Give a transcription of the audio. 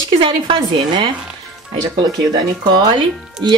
Quiserem fazer, né? Aí já coloquei o da Nicole. E